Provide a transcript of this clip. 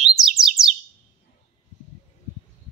(no speech)